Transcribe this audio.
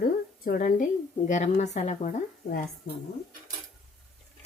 చూడండి, గరం మసాలా కూడా వేస్తున్నాను.